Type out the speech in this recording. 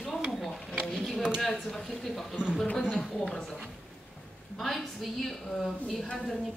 Свідомого, які виявляються в архетипах, тобто в первинних образах, мають свої і гендерні.